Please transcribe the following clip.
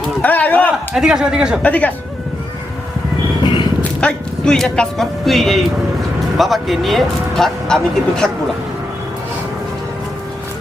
হ্যাঁ আয়ো, এদিকে আসো, এদিকে আসো। এদিকে আস। এই তুই এক কাজ কর, তুই এই বাবাকে নিয়ে থাক, আমি কিন্তু থাকবো না।